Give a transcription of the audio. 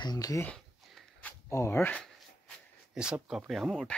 और ये सब कपड़े हम उठाए।